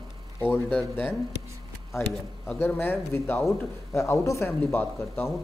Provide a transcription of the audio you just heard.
older than I am. अगर मैं without out of family बात करता हूँ।